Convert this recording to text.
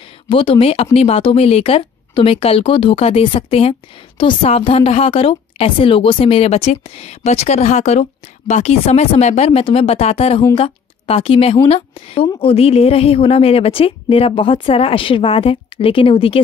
वो तुम्हें अपनी बातों में लेकर तुम्हें कल को धोखा दे सकते हैं। तो सावधान रहा करो, ऐसे लोगों से मेरे बच्चे बचकर रहा करो। बाकी समय समय पर मैं तुम्हें बताता रहूंगा। बाकी मैं हूं ना, तुम उदी ले रहे हो ना मेरे बच्चे, मेरा बहुत सारा आशीर्वाद है। लेकिन उदी के।